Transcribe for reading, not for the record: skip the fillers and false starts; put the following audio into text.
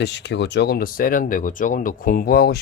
시키고 조금 더 세련되고 조금 더 공부하고.